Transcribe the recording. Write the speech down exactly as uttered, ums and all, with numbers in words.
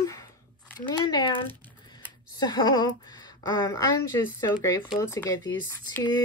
Man down. So, um, I'm just so grateful to get these two.